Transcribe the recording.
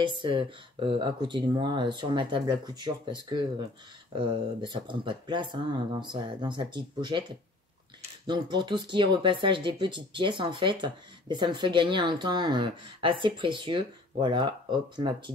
Laisse à côté de moi sur ma table à couture parce que ça prend pas de place, hein, dans sa petite pochette. Donc pour tout ce qui est repassage des petites pièces, en fait, ça me fait gagner un temps assez précieux. Voilà, hop, ma petite